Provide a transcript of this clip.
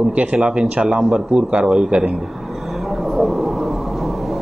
उनके ख़िलाफ़ इंशाअल्लाह हम भरपूर कार्रवाई करेंगे।